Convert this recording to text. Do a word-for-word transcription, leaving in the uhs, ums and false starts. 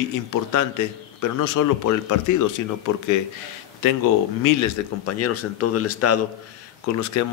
Importante, pero no solo por el partido, sino porque tengo miles de compañeros en todo el estado con los que hemos